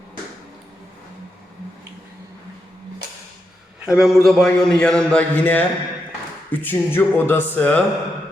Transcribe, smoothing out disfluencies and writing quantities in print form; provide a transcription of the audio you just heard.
Hemen burada banyonun yanında yine üçüncü odası.